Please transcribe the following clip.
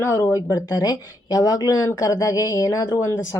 ಅವ್ರು ಹೋಗಿ ಬರ್ತಾರೆ. ಯಾವಾಗಲೂ ನಾನು ಕರೆದಾಗೆ ಏನಾದರೂ ಒಂದು.